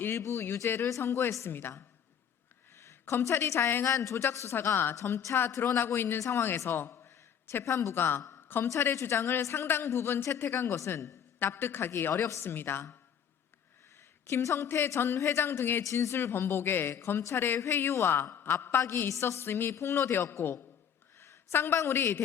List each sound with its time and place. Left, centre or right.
0.2 s a woman's voice: left
2.7 s speech: left
3.8 s a woman's voice: left
4.9 s a woman's voice: left
8.6 s a woman's voice: left
12.4 s speech: left
14.3 s a woman's voice: left
15.8 s a woman's voice: left